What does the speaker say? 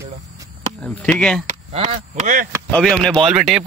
ठीक है। अभी हमने बॉल पे टेप।